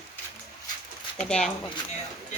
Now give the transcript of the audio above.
แต่แดงบ่